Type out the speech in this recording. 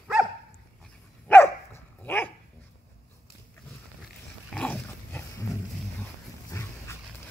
(no speech)